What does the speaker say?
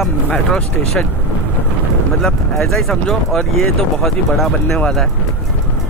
Metro station, मतलब ऐसा ही समझो। और ये तो बहुत ही बड़ा बनने वाला है।